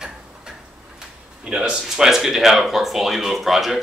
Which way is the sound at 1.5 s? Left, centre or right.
Centre.